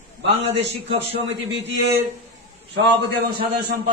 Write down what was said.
বাংলাদেশ শিক্ষক সমিতি বিটিএর সভাপতি এবং সাধারণ সম্পাদক।